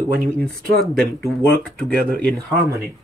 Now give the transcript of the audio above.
When you instruct them to work together in harmony.